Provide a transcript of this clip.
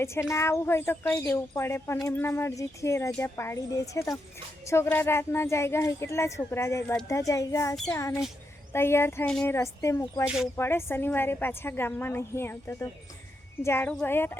છે. ના આવું હોય તો કહી દેવું પડે, પણ એમના મરજીથી એ રજા પાડી દે છે. તો છોકરા રાતના જાયગા હોય, કેટલા છોકરા જાય, બધા જાયગા હશે અને તૈયાર થઈને રસ્તે મૂકવા જવું પડે. શનિવારે પાછા ગામમાં નહીં આવતા. તો જાડું ગયા.